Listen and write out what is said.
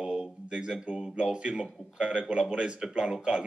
De exemplu, la o firmă cu care colaborez pe plan local.